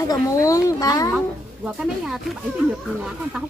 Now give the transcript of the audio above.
Rồi muốn bán. Rồi cái mấy thứ bảy chủ nhật nè, cái người ta.